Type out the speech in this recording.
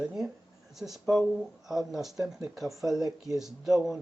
Zespołu, a następny kafelek jest dołączenie.